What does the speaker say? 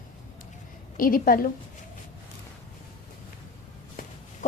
ఇది పళ్ళు.